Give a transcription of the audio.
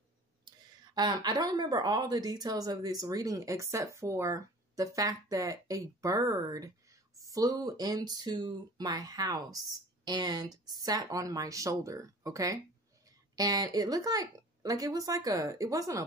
I don't remember all the details of this reading except for the fact that a bird flew into my house and sat on my shoulder, okay? And it looked like it was like a, it wasn't a